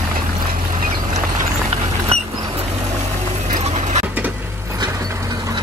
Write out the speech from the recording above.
(no speech)